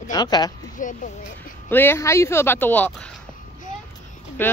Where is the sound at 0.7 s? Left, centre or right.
Left.